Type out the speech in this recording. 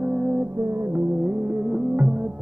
(no speech)